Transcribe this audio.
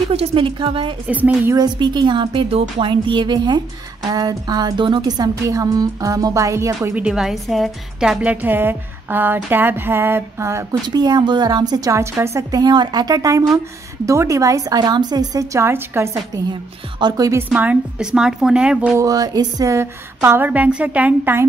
कुछ इसमें लिखा हुआ है। इसमें USB के यहाँ पे दो पॉइंट दिए हुए हैं, दोनों किस्म के हम मोबाइल या कोई भी डिवाइस है, टैबलेट है, टैब है, कुछ भी है, हम वो आराम से चार्ज कर सकते हैं। और at a time हम दो डिवाइस आराम से इससे चार्ज कर सकते हैं। और कोई भी स्मार्टफोन है वो इस पावर बैंक से 10 टाइम।